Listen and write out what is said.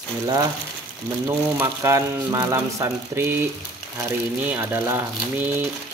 Bismillah, menu makan malam santri hari ini adalah mie.